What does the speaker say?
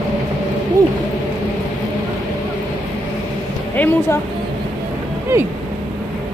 Ooh. Hey, Musa. Hey.